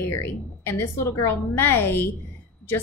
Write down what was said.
And this little girl, May, just